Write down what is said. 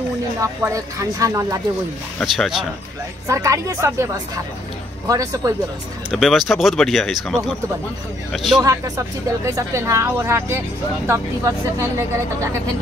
न पड़े, ठंडा न लगे वही। अच्छा। सरकारी सब व्यवस्था, घरे से कोई व्यवस्था। तो व्यवस्था बहुत बढ़िया है इसका मतलब। बहुत बढ़िया। अच्छा। लोहा के सब चीज देलकै, सब पेन्हा ओढ़ा के, तब तिब्बत से फेन ले गेलै, तब जाके फेन।